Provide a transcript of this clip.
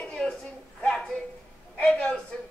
Idiosyncratic, egocentric.